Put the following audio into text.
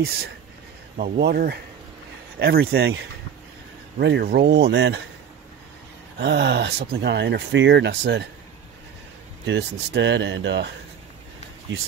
My water, everything ready to roll, and then something kind of interfered, and I said, do this instead, and use.